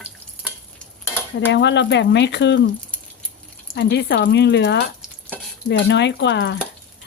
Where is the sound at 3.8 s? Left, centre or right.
Left.